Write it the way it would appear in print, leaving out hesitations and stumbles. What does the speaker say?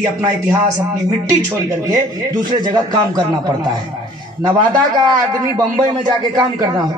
अपना इतिहास, अपनी मिट्टी छोड़ करके दूसरे जगह काम करना पड़ता है। नवादा का आदमी बम्बई में जाके काम करना।